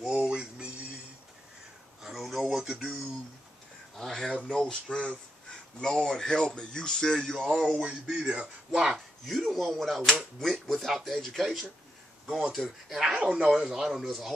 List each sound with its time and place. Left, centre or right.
0.0 s a sound: centre
2.0 s a sound: centre
2.4 s music: centre
3.9 s speech: centre
5.8 s speech: centre
7.8 s speech: centre
12.3 s speech: centre